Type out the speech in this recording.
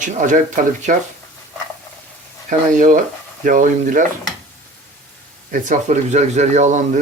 İçin acayip talepkar. Hemen yağı indiler. Etrafları güzel güzel yağlandı.